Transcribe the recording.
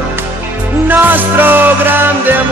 Nostro grande amore.